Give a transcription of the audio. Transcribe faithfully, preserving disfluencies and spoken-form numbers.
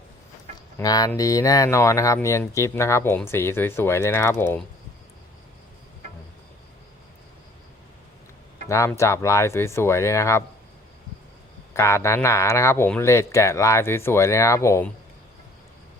งานดีแน่นอนนะครับ เนียนกริบนะครับผมสีสวยๆเลยนะครับผม ด้ามจับลายสวยๆเลยนะครับ กาดหนาๆนะครับผมเลดแกะลายสวยๆเลยนะครับผม